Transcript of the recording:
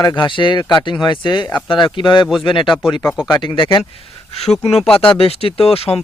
ঘাসের কাটিং হয়েছে। আপনারা কিভাবে বুঝবেন এটা পরিপক্ক কাটিং? দেখেন শুকনো পাতা বেষ্টিত।